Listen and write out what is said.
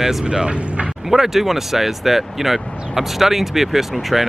Masvidal. And what I do want to say is that, you know, I'm studying to be a personal trainer.